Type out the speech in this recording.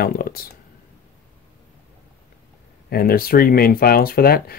Downloads. And there's three main files for that.